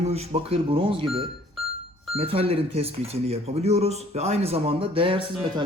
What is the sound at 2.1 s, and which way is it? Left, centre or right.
Speech, centre.